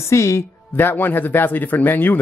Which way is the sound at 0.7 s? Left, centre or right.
Left.